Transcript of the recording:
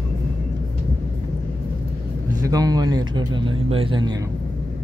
10公关列车站的113年了。